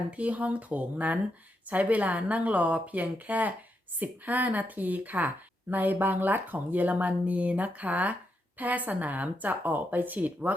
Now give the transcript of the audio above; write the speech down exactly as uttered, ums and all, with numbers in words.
ที่ห้องโถงนั้น ใช้เวลานั่งรอเพียงแค่ สิบห้า นาทีค่ะ ในบางรัฐของเยอรมนีนะคะ แพทย์สนามจะออกไปฉีดวัค